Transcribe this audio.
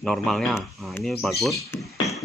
Normalnya. Nah, ini bagus.